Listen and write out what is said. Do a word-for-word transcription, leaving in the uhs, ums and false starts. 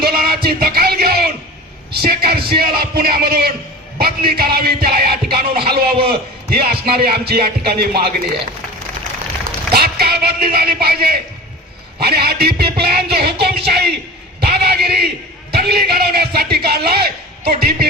आंदोलनाची दखल घेऊन शेखर सिंहला पुण्यामधून बदली करावी, त्याला या ठिकाणून हलवावं, ही असणारी आमची या ठिकाणी मागणी आहे. तात्काळ बदली झाली पाहिजे. आणि हा डीपी प्लॅन जो हुकुमशाही, दादागिरी, दंगली घडवण्यासाठी काढलाय, तो डीपी.